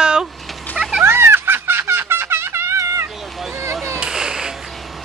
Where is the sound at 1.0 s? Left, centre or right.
Right.